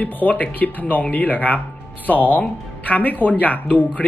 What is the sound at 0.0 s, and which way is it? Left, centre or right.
Speech, left.